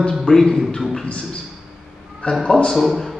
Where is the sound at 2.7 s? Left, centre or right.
Centre.